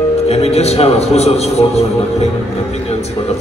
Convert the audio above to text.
Can we just have Appu sir's photo and nothing else but?